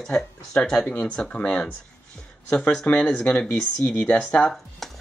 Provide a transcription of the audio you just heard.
Start typing in some commands. So first command is going to be cd desktop.